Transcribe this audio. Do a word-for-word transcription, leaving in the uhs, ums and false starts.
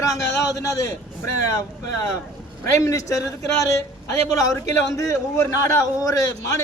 அதாவது என்னது, prime minister இருக்கிறாரு. அதே போல் அவர் கீழே வந்து ஒவ்வொரு நாடாக ஒவ்வொரு மாநில.